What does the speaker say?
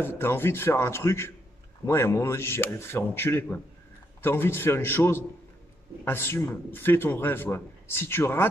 T'as envie de faire un truc, moi, à un moment donné, j'ai allé me faire enculer, quoi. T'as envie de faire une chose, assume, fais ton rêve, quoi. Si tu rates,